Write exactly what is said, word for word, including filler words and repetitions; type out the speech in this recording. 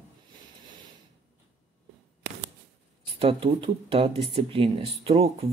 Статуту та дисципліни. Строк.